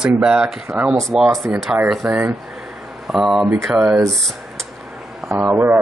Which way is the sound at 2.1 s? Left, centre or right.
Right.